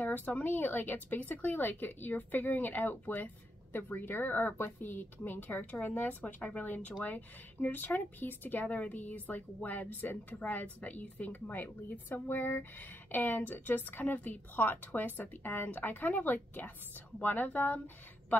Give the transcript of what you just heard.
There are so many, like, it's basically like you're figuring it out with the reader or with the main character in this, which I really enjoy. And you're just trying to piece together these like webs and threads that you think might lead somewhere, and just kind of the plot twist at the end. I kind of like guessed one of them, but